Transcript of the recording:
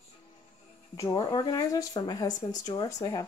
Drawer organizers for my husband's drawer. So they have